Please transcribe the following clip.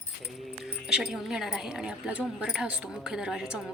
अशा ठेवून घेणार आहे. आणि आपला जो उंबरठा असतो, मुख्य दरवाजाचा.